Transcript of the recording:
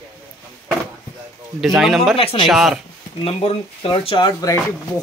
Design number 4, number 1 colour chart variety.